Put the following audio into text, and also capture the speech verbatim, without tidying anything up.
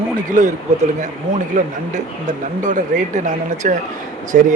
மூணு கிலோ இருக்கு பார்த்துடுங்க. மூணு கிலோ நண்டு. இந்த நண்டோட ரேட்டு நான் நினச்சேன் சரி.